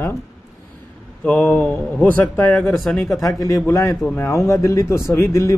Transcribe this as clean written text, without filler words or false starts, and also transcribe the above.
तो हो सकता है अगर शनि कथा के लिए बुलाएं तो मैं आऊँगा दिल्ली। तो सभी दिल्ली।